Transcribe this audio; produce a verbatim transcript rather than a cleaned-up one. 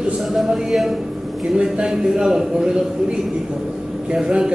Santa María, que no está integrado al corredor turístico que arranca.